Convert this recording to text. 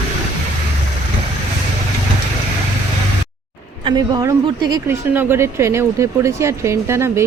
আমি বহরমপুর থেকে কৃষ্ণনগরের ট্রেনে উঠে পড়েছি, আর ট্রেনটা না বেশ